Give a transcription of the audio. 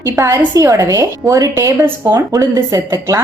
இப்ப அரிசியோடவே 1 table spoon உளுந்து சேர்த்துக்கலாம்.